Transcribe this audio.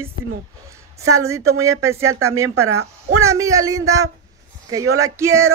Saludito muy especial también para una amiga linda que yo la quiero.